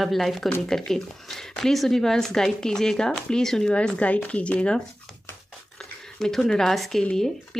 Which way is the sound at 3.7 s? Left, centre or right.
Left.